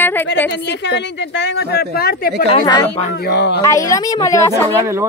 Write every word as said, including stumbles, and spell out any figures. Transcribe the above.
Pero tenía que haberlo intentado en otra parte. Porque ahí, ahí lo mismo le va a salir.